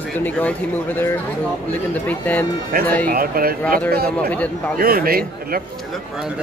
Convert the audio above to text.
Donegal team over there, so looking to beat them now rather than what we did in Ballybofey. You know what I mean? It looked. And